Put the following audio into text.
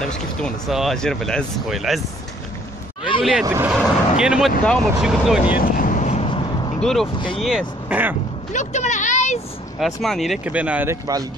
مش كيف تونس. جرب العز خويا العز. يا الولاد كان مت هاهما باش يقتلوني. ندوروا في الكياس. Look to my eyes. اسمعني، راكب أنا راكب على.